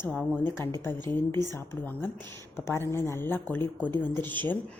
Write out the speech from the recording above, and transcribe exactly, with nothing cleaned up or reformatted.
So அவங்க வந்து கண்டிப்பாக விரும்பி சாப்பிடுவாங்க. இப்போ பாருங்களேன், நல்லா கொதி கொதி வந்துருச்சு.